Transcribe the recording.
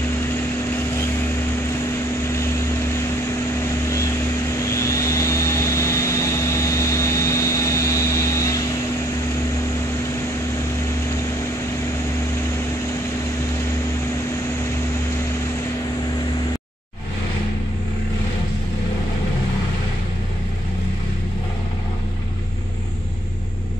(no speech)